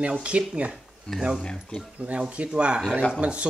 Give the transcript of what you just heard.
แนวคิดไง แนวคิด แนวคิดว่าอะไรมัน